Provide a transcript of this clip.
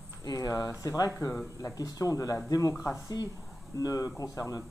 Et c'est vrai que la question de la démocratie ne concerne